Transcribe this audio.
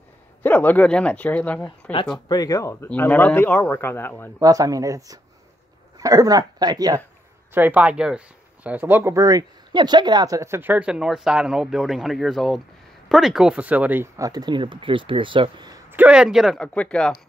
See that logo, Jim? That cherry logo? Pretty cool. That's pretty cool. I love the artwork on that one. Well, I mean, it's Urban Art, yeah. Cherry Pie Ghost. So it's a local brewery. Yeah, check it out. It's a church in Northside, an old building, 100 years old. Pretty cool facility. Continue to produce beer. So let's go ahead and get a quick